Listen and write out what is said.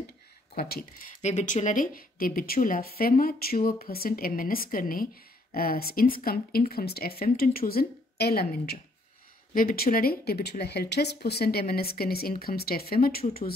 Kvartil. Hvad betyder det? Det betyder 25% af menneskerne indkomst er 15.000 eller mindre. Hvad betyder det? Det betyder 50% af menneskernes indkomst er 25.000.